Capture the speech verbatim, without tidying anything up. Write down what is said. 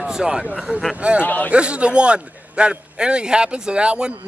Son. Uh, this is the one that if anything happens to that one,